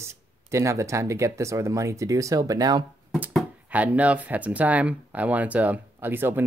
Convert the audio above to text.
Didn't have the time to get this or the money to do so, but now, had enough, had some time. I wanted to at least open